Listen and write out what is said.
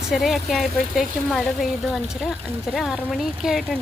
5:30 ആയപ്പോഴത്തേക്കും മഴ പെയ്തു. 5:30 6 മണിയൊക്കെ ആയിട്ടുണ്ട്.